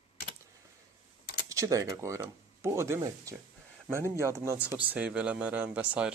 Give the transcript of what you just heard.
2 dəqiqə qoyuram. Bu o deməkdir ki, mənim yadımdan çıxıb save eləmərəm və s.